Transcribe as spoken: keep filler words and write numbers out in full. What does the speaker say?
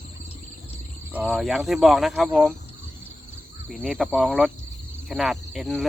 ก็อย่างที่บอกนะครับผม ปีนี้ตะปองลด ขนาดเอ็น